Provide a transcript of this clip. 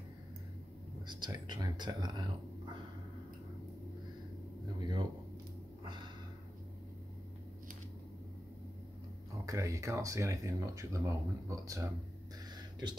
Let's try and take that out. There we go. Okay, you can't see anything much at the moment, but just